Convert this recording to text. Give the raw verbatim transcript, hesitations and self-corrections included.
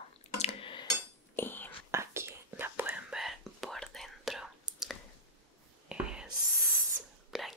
Y aquí la pueden ver por dentro. Es blanquita.